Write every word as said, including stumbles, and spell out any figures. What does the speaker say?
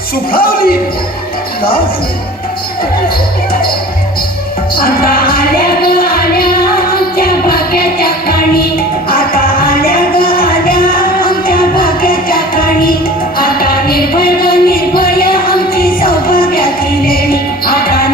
सुखावली लाज. आता आल्या ग आल्या आमच्या भाग्याच्या खाणी, आता आल्या ग आल्या आमच्या भाग्याच्या खाणी, आता निर्भय ग निर्भय आमची सौभाग्याची लेणी. आता.